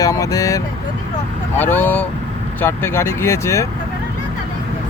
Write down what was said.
আমাদের আরও 4টে গাড়ি গিয়েছে।